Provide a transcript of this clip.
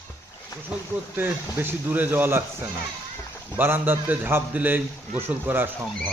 গোসল করতে বেশি দূরে যাওয়া লাগছে না, বারান্দাতে ঝাঁপ দিলেই গোসল করা সম্ভব।